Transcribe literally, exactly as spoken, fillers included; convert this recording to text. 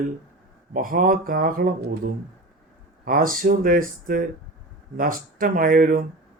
മഹാകാഹളം ഊതും. അശ്ശൂർ ദേശത്ത് നഷ്ടമായവരും.